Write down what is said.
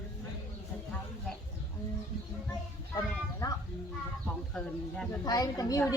ขี่รถไถแหละ ก็แม่นแหละเนาะ ของเพิ่น ขี่รถไถมันจะวิว